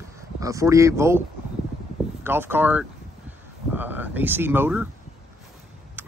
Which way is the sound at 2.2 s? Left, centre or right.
Centre.